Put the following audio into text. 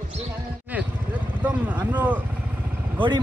एकदम हाम्रो गढी।